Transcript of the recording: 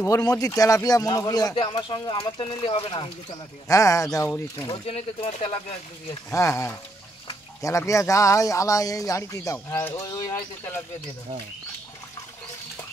ওর মধ্যে তেলাপিয়া মনোপিয়া। আমার সঙ্গে আমার তো নিলে হবে না। হ্যাঁ হ্যাঁ দাও ওরই সঙ্গে। ওর জন্যই তো তোমার তেলাপিয়া দিয়ে। হ্যাঁ হ্যাঁ, তেলাপিয়া যা হয় আলা এই হাঁড়িতে দাও। হ্যাঁ, ওই হাঁড়িতে তেলাপিয়া দিয়ে দাও। হ্যাঁ।